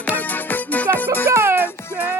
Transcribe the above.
Zakochałem się!